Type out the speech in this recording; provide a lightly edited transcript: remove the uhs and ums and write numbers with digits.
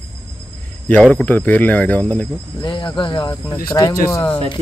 ఎవరు కుట్టారు? పేర్లు ఏం ఐడియా ఉందా నీకు? క్రైమ్.